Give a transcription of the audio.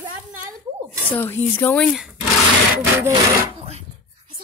So he's going over there.